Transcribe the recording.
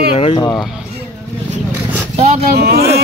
हाँ।